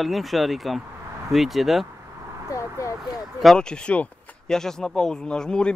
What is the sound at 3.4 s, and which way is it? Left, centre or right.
Speech, centre.